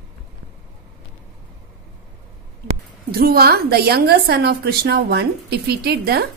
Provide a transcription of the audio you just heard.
Dhruva, the younger son of Krishna I, defeated the